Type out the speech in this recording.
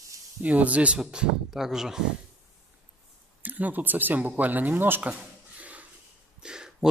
И вот здесь вот также. Ну, тут совсем буквально немножко.